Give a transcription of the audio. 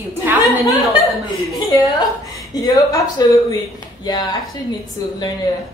You tapping the needle of the movie. Yeah, yep, absolutely. Yeah, I actually need to learn.